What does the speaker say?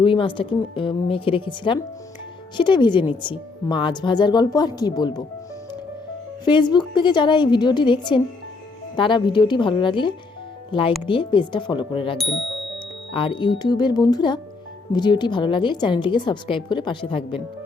রুই মাছটাকে মেখে রেখেছিলাম, সেটাই ভেজে নিচ্ছি। মাছ ভাজার গল্প আর কি বলবো। ফেসবুক থেকে যারা এই ভিডিওটি দেখছেন তারা ভিডিওটি ভালো লাগলে লাইক দিয়ে পেজটা ফলো করে রাখবেন, আর ইউটিউবের বন্ধুরা ভিডিওটি ভালো লাগলে চ্যানেলটিকে সাবস্ক্রাইব করে পাশে থাকবেন।